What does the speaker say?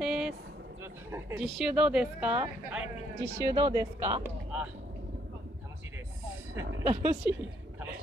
です。実習どうですか？はい。実習どうですか？あ、楽しいです。楽しい。楽し。